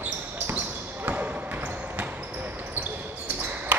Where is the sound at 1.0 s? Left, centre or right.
Right.